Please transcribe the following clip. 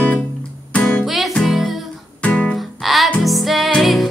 With you, I could stay.